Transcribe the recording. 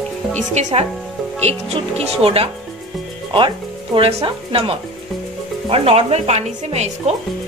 इसके साथ एक चुटकी सोडा और थोड़ा सा नमक और नॉर्मल पानी से मैं इसको